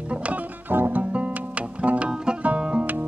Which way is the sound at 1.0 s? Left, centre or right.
Right.